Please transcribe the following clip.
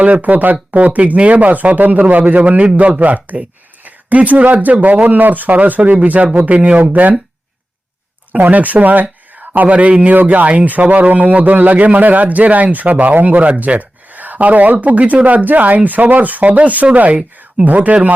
দলের প্রতীক নিয়ে বা স্বতন্ত্রভাবে, যেমন নির্দল প্রার্থী। কিছু রাজ্যে গভর্নর সরাসরি বিচারপতি নিয়োগ দেন। অনেক সময় আবার এই নিয়োগে আইনসভার অনুমোদন লাগে, মানে রাজ্যের আইনসভা, অঙ্গরাজ্যের। আর অল্প কিছু রাজ্যে আইনসভার সদস্যরাই ভোটের